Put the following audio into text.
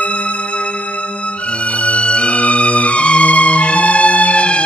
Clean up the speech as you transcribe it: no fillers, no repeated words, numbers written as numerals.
(no speech)